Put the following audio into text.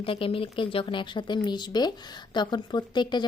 Chemical যখন একসাথে মিশবে তখন প্রত্যেকটা।